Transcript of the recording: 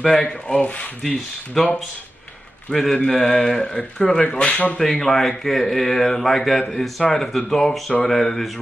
Back of these dobs with a kurk or something like that inside of the dob, so that it is